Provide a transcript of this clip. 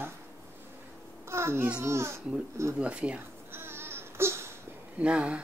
Who is Ruth? Ruth Wafia. Na.